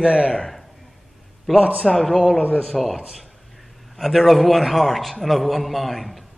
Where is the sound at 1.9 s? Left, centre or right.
Centre.